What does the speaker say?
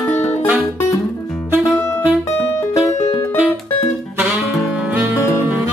(no speech)